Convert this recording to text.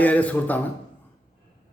സുഹൃത്താണ്.